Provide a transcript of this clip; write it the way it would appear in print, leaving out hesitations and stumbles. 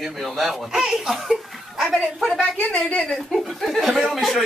Get me on that one. Hey, I bet it put it back in there, didn't it? Come here, let me show you.